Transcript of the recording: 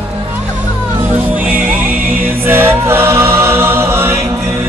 Who is it like?